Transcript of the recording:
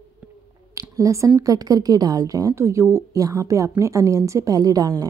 लहसुन कट करके डाल रहे हैं, तो यो यहाँ पे आपने अनियन से पहले डालना है।